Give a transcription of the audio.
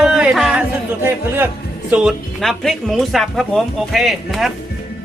ยนะฮะซึ่งสุเทพก็เลือกสูตรน้ำพริกหมูสับครับผมโอเคนะครับ